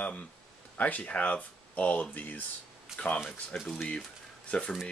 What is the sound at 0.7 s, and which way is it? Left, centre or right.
Speech, left.